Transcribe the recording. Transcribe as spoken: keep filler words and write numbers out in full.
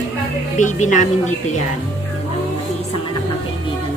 Baby namin dito yan. Yan ang isang anak ng kaibigan.